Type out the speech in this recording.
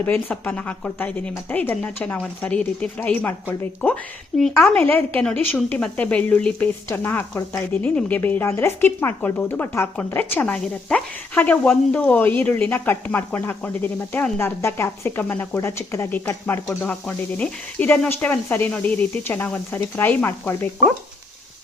ಬೇವಿನ ಸೊಪ್ಪನ್ನು ಹಾಕ್ಕೊಳ್ತಾ ಇದ್ದೀನಿ. ಮತ್ತು ಇದನ್ನು ಚೆನ್ನಾಗಿ ಒಂದು ಸರಿ ಈ ರೀತಿ ಫ್ರೈ ಮಾಡ್ಕೊಳ್ಬೇಕು. ಆಮೇಲೆ ಅದಕ್ಕೆ ನೋಡಿ, ಶುಂಠಿ ಮತ್ತು ಬೆಳ್ಳುಳ್ಳಿ ಪೇಸ್ಟನ್ನು ಹಾಕ್ಕೊಳ್ತಾ ಇದ್ದೀನಿ. ನಿಮಗೆ ಬೇಡ ಅಂದರೆ ಸ್ಕಿಪ್ ಮಾಡ್ಕೊಳ್ಬೋದು, ಬಟ್ ಹಾಕ್ಕೊಂಡ್ರೆ ಚೆನ್ನಾಗಿರುತ್ತೆ. ಹಾಗೆ ಒಂದು ಈರುಳ್ಳಿನ ಕಟ್ ಮಾಡ್ಕೊಂಡು ಹಾಕ್ಕೊಂಡಿದ್ದೀನಿ. ಮತ್ತು ಒಂದು ಅರ್ಧ ಕ್ಯಾಪ್ಸಿಕಮನ್ನು ಕೂಡ ಚಿಕ್ಕದಾಗಿ ಕಟ್ ಮಾಡಿಕೊಂಡು ಹಾಕ್ಕೊಂಡಿದ್ದೀನಿ. ಇದನ್ನು ಅಷ್ಟೇ ಒಂದು ಸರಿ ನೋಡಿ, ಈ ರೀತಿ ಚೆನ್ನಾಗಿ ಒಂದು ಸರಿ ಫ್ರೈ ಮಾಡ್ಕೊಳ್ಬೇಕು.